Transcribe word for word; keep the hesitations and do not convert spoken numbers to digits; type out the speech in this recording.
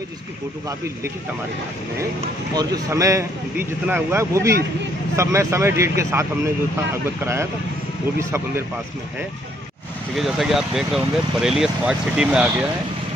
जिसकी photo copy लिखित हमारे पास में है और जो समय भी जितना हुआ है वो भी सब मैं समय डेट के साथ हमने जो था अवगत कराया था, वो भी सब मेरे पास में है। ठीक है, जैसा कि आप देख रहे होंगे बरेली स्मार्ट सिटी में आ गया है।